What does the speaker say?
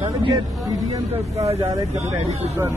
PDM का कहा जा रहा है कि तहरीक।